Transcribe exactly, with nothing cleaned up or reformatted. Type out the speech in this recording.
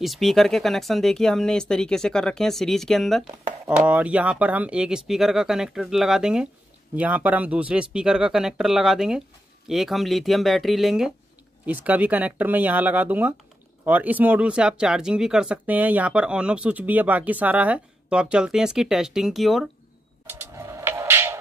Speaker के connection देखिए हमने इस तरीके से कर रखे हैं सीरीज के अंदर, और यहाँ पर हम एक स्पीकर का कनेक्टर लगा देंगे, यहाँ पर हम दूसरे स्पीकर का कनेक्टर लगा देंगे। एक हम लिथियम बैटरी लेंगे, इसका भी कनेक्टर मैं यहाँ लगा दूंगा। और इस मॉड्यूल से आप चार्जिंग भी कर सकते हैं। यहाँ पर on off switch भी है, बाकी सारा है। तो आप चलते हैं इसकी टेस्टिंग की ओर।